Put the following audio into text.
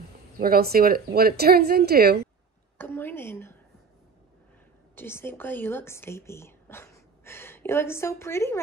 We're gonna see what it turns into. Good morning. Do you sleep good? You look sleepy. You look so pretty.